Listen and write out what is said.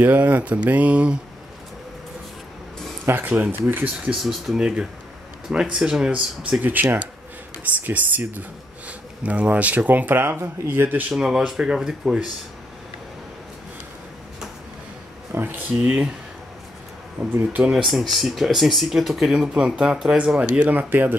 Também. Ah, Clã, ui, que susto, negra. Tomara que seja mesmo. Pensei que eu tinha esquecido na loja que eu comprava e ia deixando na loja e pegava depois. Aqui, uma bonitona essa encíclia. Essa encíclia eu tô querendo plantar atrás da lareira na pedra.